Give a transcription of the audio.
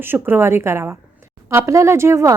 शुक्रवारी करावा. आपल्याला जेव्हा